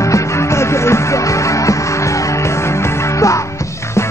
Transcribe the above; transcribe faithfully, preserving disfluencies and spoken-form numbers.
Fuck!